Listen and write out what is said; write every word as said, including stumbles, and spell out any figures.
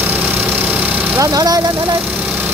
Lên nữa đây, lên nữa đây.